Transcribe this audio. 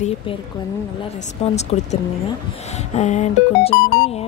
நிறைய பேருக்கு வந்து நல்லா ரெஸ்பான்ஸ் கொடுத்துருந்தீங்க. அண்ட் கொஞ்ச நாளாக ஏன்